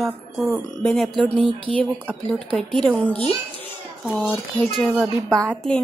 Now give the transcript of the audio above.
आपको मैंने अपलोड नहीं की है वो अपलोड करती रहूँगी। और फिर जो है वो अभी बात लेने।